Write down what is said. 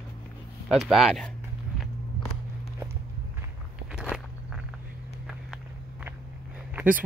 That's bad. This